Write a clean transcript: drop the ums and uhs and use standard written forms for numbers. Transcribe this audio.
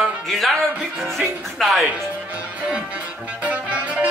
Die lange Big Think Night.